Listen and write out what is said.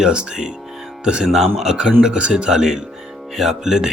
असते, तसे नाम अखंड कसे चालेल हे आपले ध्येय.